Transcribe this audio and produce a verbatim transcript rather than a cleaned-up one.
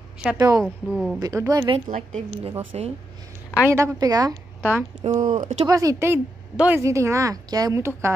Chapéu do, do evento lá que teve um negócio aí. Ainda dá pra pegar, tá? Eu, tipo assim, tem dois itens lá que é muito caro.